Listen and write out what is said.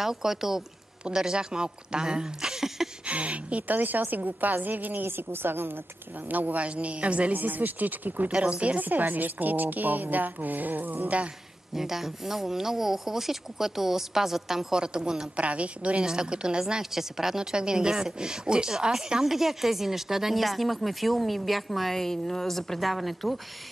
Който поддържах малко там. Да. И този шал си го пази, винаги си го слагам на такива много важни А взели си свещички, които после да си палиш по повод, да. Да, много, много хубаво. Всичко, което спазват там хората, го направих. Дори неща, които не знаех, че се правят, но човек винаги се учи. Аз там видях тези неща. Да, ние снимахме филм и бяхме за предаването.